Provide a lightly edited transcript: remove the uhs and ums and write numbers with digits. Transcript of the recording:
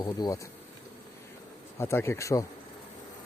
Годувати. А так якщо.